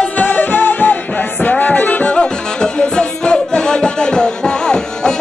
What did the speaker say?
Parte del pasado, no pienses que te voy a perdonar.